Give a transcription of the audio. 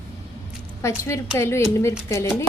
పచ్చిమిరపకాయలు, ఎండుమిరపకాయలు అండి.